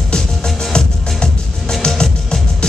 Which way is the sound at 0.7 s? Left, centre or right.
Centre.